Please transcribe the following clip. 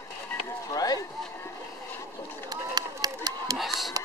Right? Nice.